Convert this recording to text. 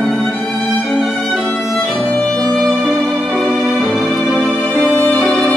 (no speech)